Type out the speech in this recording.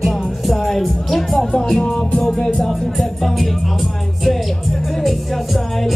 Style. With no fun of love it up in the funny I might say this your style.